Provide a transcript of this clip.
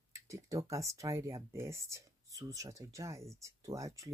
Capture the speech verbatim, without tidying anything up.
TikTok has tried their best to strategize to actually.